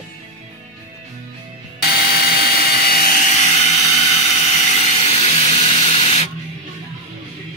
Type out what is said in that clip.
(no speech)